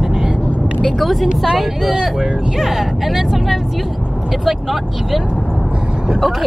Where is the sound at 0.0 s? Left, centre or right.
Centre.